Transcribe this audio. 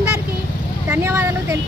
అందరికీ ధన్యవాదాలు.